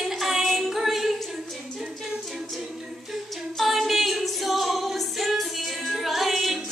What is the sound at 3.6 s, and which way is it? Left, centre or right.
Singing, centre.